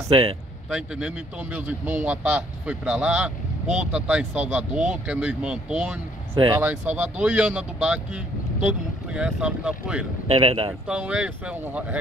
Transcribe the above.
Certo. Tá entendendo? Então meus irmãos, uma parte foi para lá, outra tá em Salvador, que é meu irmão Antônio, tá lá em Salvador, e Ana do Bar, que todo mundo conhece ali na Poeira. É verdade. Então esse é um